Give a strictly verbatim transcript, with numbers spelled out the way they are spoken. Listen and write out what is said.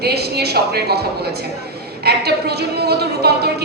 দেশ নিয়ে স্বপ্নের কথা বলেছেন। একটা প্রজন্মগত রূপান্তর।